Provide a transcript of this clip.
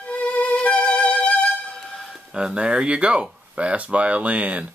And there you go, fast violin.